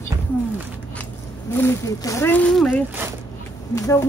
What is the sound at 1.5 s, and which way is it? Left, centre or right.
Speech, centre.